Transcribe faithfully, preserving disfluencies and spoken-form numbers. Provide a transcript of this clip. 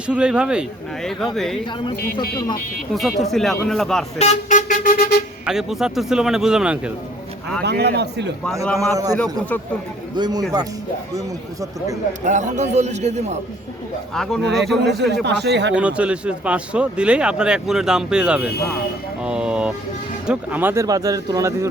শুরু এইভাবেই? না, এইভাবেই পঁচাত্তর ছিল, এখন এলা বাড়ছে। আগে পঁচাত্তর ছিল মানে বুঝলাম না আঙ্কেল। বাংলা মাপ ছিল, বাংলা মাপ ছিল পঁচাত্তর, দুই মন পাঁচ, দুই মন পঁচাত্তর কেজি। এখন তো চল্লিশ কেজি মাপ। এখন উনচল্লিশ কেজি পাঁচশো। উনচল্লিশ পাঁচশো দিলেই আপনার এক মনের দাম পেয়ে যাবেন। ও, আমাদের বাজারের তুলনায়।